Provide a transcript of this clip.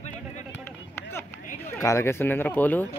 కాలకేస్తుందేంద్ర pole.